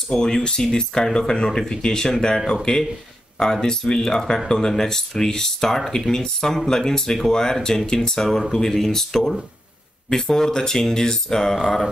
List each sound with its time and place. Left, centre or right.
0.1 s speech: centre
11.5 s speech: centre